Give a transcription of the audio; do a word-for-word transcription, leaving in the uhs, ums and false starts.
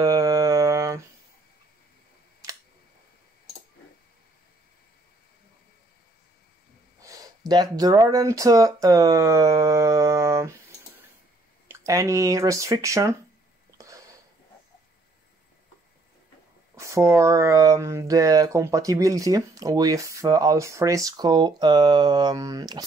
Uh, that there aren't uh, any restriction for um, the compatibility with uh, Alfresco um,